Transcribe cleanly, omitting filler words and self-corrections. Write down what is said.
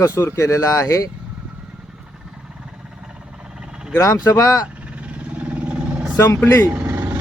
कसूर केलेला आहे. ग्रामसभा संपली.